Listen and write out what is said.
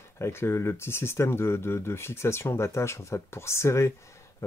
Avec le petit système de fixation d'attache en fait pour serrer.